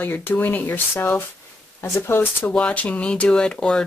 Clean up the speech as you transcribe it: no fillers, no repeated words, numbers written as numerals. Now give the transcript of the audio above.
You're doing it yourself, as opposed to watching me do it or